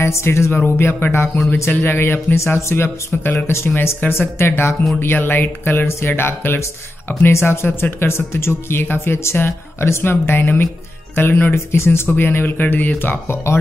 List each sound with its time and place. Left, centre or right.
0.0 s speech: left
11.5 s speech: left